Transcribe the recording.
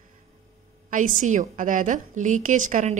ICO, അതായത് leakage current.